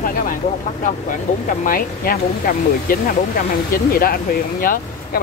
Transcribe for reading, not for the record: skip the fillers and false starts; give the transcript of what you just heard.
Thôi các bạn cũng không mắc đâu, khoảng 400 mấy nha, 419 hay 429 gì đó anh Huy không nhớ. Các